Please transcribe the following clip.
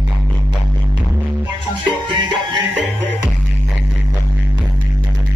One, two step, then you got to lean back.